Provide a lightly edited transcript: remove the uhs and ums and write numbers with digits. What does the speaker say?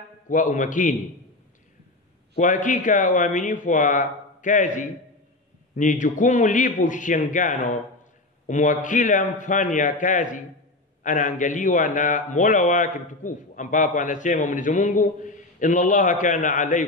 Kwa umakini. Kwa hakika uaminifu wa kazi ni jukumu lipo shingano mwa kila mfanya kazi anaangaliwa na Mola wake mtukufu, ambapo anasema Mwenyezi Mungu, inna Allaha kana.